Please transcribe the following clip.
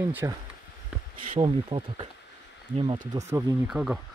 Szum i potok. Nie ma tu dosłownie nikogo.